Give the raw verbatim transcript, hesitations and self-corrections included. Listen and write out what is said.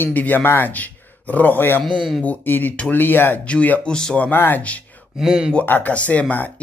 Vya maji. Roho ya Mungu ilitulia juu ya uso wa maji. Mungu akasema.